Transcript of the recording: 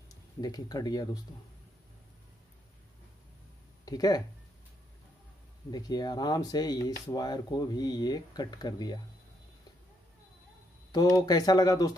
देखिए कट गया दोस्तों, ठीक है। देखिए आराम से इस वायर को भी ये कट कर दिया। तो कैसा लगा दोस्तों?